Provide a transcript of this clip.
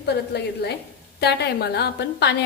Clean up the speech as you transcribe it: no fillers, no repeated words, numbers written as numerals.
परतला घेतलाय त्या टायमाला आपण पाणी.